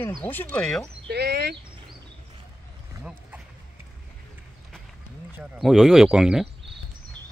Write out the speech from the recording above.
보신 거예요? 네. 여기가 역광이네?